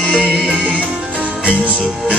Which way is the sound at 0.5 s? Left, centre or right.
Right.